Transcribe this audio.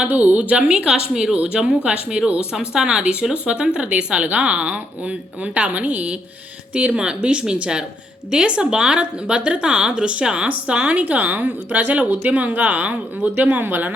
జమ్మూ కాశ్మీరు సంస్థానాధీశులు స్వతంత్ర దేశాలుగా ఉంటామని భీష్మించారు. దేశ భద్రతా దృష్ట్యా స్థానిక ప్రజల ఉద్యమం వలన.